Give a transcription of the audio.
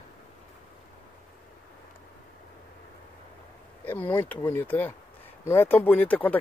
É muito bonita, né? Não é tão bonita quanto